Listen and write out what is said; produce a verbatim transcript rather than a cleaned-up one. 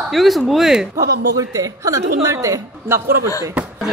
여기서 뭐해? 밥 안 먹을 때, 하나 혼날 때, 나 꼬라볼 때.